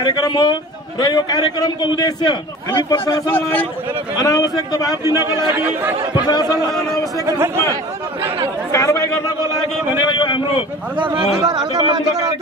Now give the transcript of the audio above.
कार्यक्रम हो र यो कार्यक्रमको उद्देश्य हामी प्रशासनलाई अनावश्यक दबाब दिनको लागि, प्रशासनलाई अनावश्यक रूपमा कारवाही गर्नको लागि भनेर यो हाम्रो।